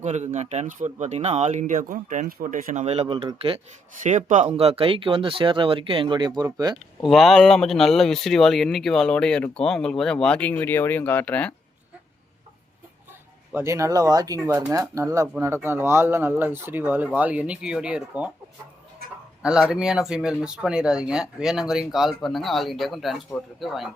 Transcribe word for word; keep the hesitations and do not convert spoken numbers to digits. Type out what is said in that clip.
இருக்குங்க. டிரான்ஸ்போர்ட் பார்த்தீங்கன்னா ஆல் இந்தியாவுக்கும் டிரான்ஸ்போர்ட்டேஷன் அவைலபிள் இருக்குது. சேஃபாக உங்கள் கைக்கு வந்து சேர்ற வரைக்கும் எங்களுடைய பொறுப்பு. வால்லாம் கொஞ்சம் நல்ல விசிறி வால், எண்ணிக்கை வாலோடய இருக்கும். உங்களுக்கு பார்த்தீங்கன்னா வாக்கிங் வீடியோவோடையும் காட்டுறேன். பார்த்தீங்கன்னா நல்லா வாக்கிங் பாருங்க, நல்லா நடக்கும். வால்லாம் நல்லா விசிறி வால், வால் எண்ணிக்கையோடயே இருக்கும். நல்ல அருமையான ஃபீமேல், மிஸ் பண்ணிடாதீங்க. வேணுங்கிறவங்க கால் பண்ணுங்கள். ஆல் இந்தியாவுக்கும் டிரான்ஸ்போர்ட் இருக்குது, வாங்கி.